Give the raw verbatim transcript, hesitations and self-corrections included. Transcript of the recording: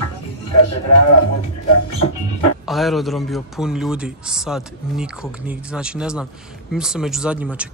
Katedrala muzička. Aerodrom bio pun ljudi, sad nikog nigdje. Znači, ne znam, mi smo među zadnjima.